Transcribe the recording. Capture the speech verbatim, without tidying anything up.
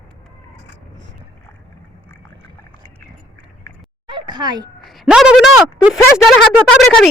খাই। না বাবু না, তুই ফ্রেশ জলে হাত ধো, তারপরে খাবি।